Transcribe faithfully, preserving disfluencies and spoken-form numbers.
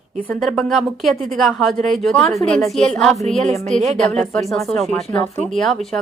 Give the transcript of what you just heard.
ఈ సందర్భంగా ముఖ్య అతిథిగా హాజరై జ్యోతి ప్రజ్వలన చేసిన Confederation of Real Estate Developers Association of India. Visakha.